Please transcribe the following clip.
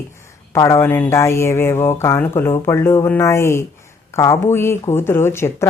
పడవ నిండా ఏవేవో కానుకలు పళ్ళు ఉన్నాయి. కాబూయి కూతురు చిత్ర.